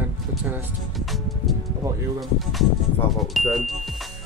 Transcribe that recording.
The taste. How about you then? 5 out of 10.